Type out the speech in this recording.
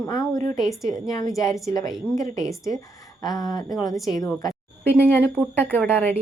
ആ ഒരു ടേസ്റ്റ് ഞാൻ വിചാരിച്ചില്ല, ഭയങ്കര ടേസ്റ്റ്. നിങ്ങളൊന്ന് ചെയ്ത് നോക്കുക. പിന്നെ ഞാൻ പുട്ടൊക്കെ ഇവിടെ റെഡി.